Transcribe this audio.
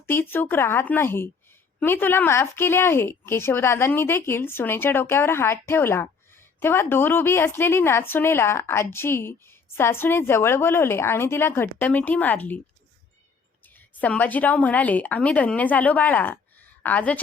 ती चूक राहत नाही. मी तुला माफ केले आहे. केशवदादांनी देखील सुनेच्या डोक्यावर हात ठेवला. तेव्हा दूर उभी असलेली नातसुनेला आजी सासूने जवळ बोलवले आणि तिला घट्ट मिठी मारली. संभाजीराव म्हणाले, आम्ही धन्य झालो बाळा. आजच्या.